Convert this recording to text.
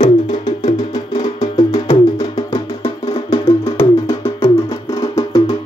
(no speech)